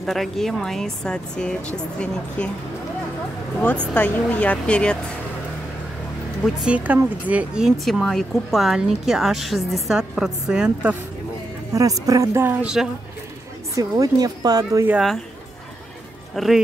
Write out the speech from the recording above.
Дорогие мои соотечественники, вот стою я перед бутиком, где интима и купальники аж 60% распродажа. Сегодня в Падуя.